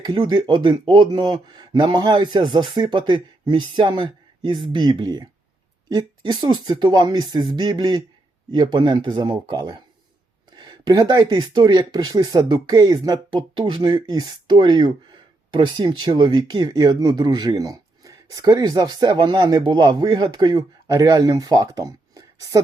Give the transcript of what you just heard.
Люди один одного намагаються засипати місцями із Біблії. І Ісус цитував місце з Біблії, і опоненти замовкали. Пригадайте історію, як прийшли садукеї з надпотужною історією про сім чоловіків і одну дружину. Скоріш за все, вона не була вигадкою, а реальним фактом.